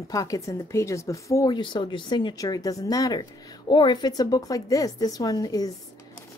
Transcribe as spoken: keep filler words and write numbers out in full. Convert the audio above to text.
Pockets in the pages before you sewed your signature, it doesn't matter. Or if it's a book like this, this one is